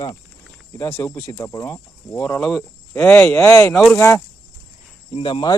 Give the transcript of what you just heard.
இதான் சிவப்பு சீத்தாப்பழம். ஓரளவு ஏய் ஏய் நவருங்க. இந்த மாதிரி.